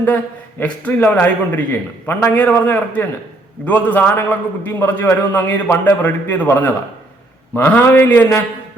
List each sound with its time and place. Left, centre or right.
0.6 s a man's voice: left